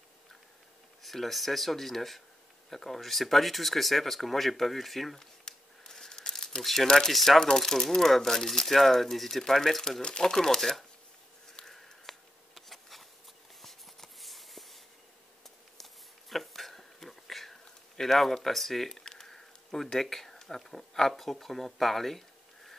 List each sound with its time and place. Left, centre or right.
1.0 s speech: centre
5.4 s crumpling: centre
6.6 s speech: centre
7.2 s speech: centre
11.6 s a sound: centre
13.6 s writing: centre
15.8 s a sound: centre
19.0 s speech: centre